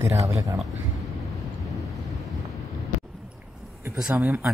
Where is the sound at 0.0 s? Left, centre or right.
Right.